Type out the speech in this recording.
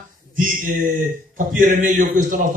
di capire meglio questo nostro.